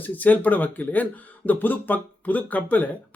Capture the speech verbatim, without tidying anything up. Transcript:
செயல்பட வைக்கல? ஏன் இந்த புது பக் புது கப்பலை?